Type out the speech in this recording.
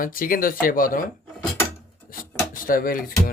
Chicken dosa చేయబోతున్నాం. Stove వెలిగించుకోండి.